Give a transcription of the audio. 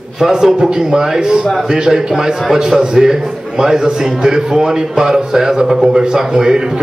Faça um pouquinho mais, veja aí o que mais você pode fazer, mas assim, telefone para o César para conversar com ele, porque